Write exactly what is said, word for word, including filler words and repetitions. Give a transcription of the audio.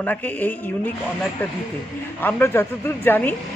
ওনাকে এই ইউনিক অনারটা দিতে। আমরা যতদূর জানি।